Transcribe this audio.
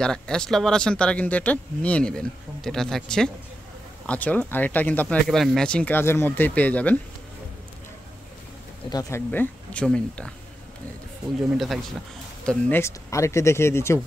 যারা অ্যাশ লাভার আছেন তারা কিন্তু এটা নিয়ে নেবেন। এটা থাকছে আঁচল, আর এটা কিন্তু আপনারা একেবারে ম্যাচিং কাজের মধ্যেই পেয়ে যাবেন। এটা থাকবে জমিনটা, এই যে ফুল জমিনটা থাকছিল। তো নেক্সট আরেকটি দেখিয়ে দিচ্ছি।